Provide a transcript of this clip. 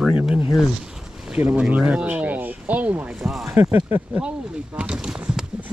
Bring him in here and get him unwrapped. Oh my God. Holy fuck.